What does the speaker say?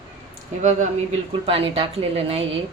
हे बघा, मी बिलकुल पाणी टाकलेलं नाही आहे.